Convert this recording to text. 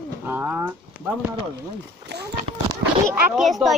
Ah, vamos, Haroldo, ven. Y aquí estoy.